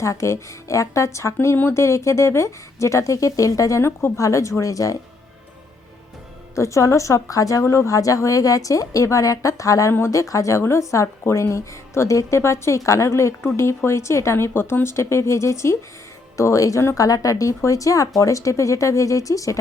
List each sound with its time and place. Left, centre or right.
0.0 s a woman's voice: left
6.6 s a woman's voice: left
7.6 s a woman's voice: left